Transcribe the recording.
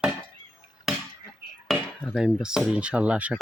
আগামী বছর ইনশাল্লাহ আশা।